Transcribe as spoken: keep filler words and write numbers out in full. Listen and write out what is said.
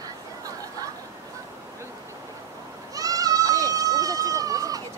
아니, 여기서 찍으면 멋있게.